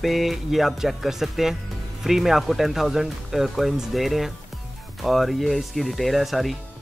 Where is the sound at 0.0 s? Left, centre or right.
Centre.